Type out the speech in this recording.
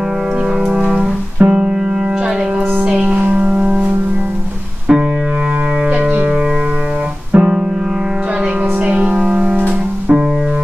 呢個，再嚟個四，一二，再嚟個四。